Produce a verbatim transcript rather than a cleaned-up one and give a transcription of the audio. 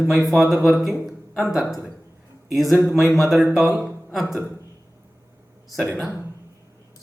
My father working ಅಂತ ಆಗ್ತದೆ. Isn't my mother tall ಆಗ್ತದೆ, ಸರಿನಾ?